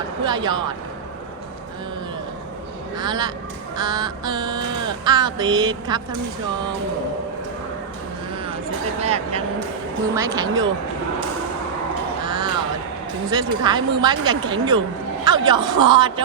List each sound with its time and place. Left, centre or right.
0.3 s speech: centre
3.0 s speech: centre
9.0 s speech: centre
12.2 s crow: centre
13.3 s speech: centre